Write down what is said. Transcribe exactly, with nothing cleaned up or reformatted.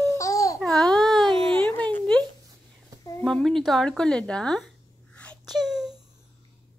ఏమైంది? మమ్మీ నీతో ఆడుకోలేదా?